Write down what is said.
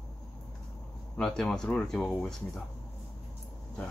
라떼 맛으로 이렇게 먹어보겠습니다. 자.